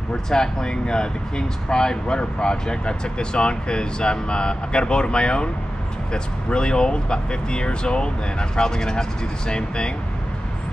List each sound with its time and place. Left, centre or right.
0.1 s speech: centre